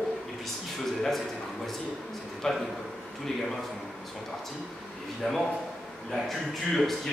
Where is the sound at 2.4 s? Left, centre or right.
Centre.